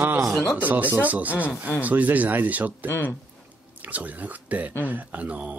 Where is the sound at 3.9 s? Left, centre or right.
Right.